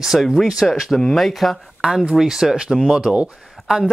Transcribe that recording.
So research the maker and research the model, and